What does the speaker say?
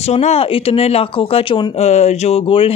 सोना इतने लाखों का जो गोल्ड।